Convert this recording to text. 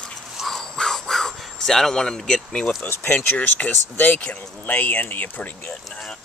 See, I don't want them to get me with those pinchers because they can lay into you pretty good. Now.